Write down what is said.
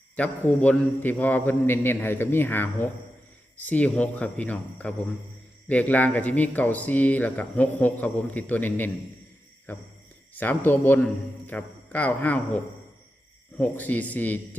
จับคู่บนที่พอเพิ่นเน้นๆให้ก็มี56 46ครับพี่น้องครับผม เลขล่างก็จะมี94แล้วก็66ครับผมที่ตัวเน้นๆครับสามตัวบนครับ956 644